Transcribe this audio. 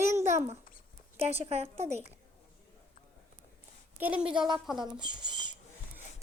Oyunda ama. Gerçek hayatta değil. Gelin bir dolap alalım.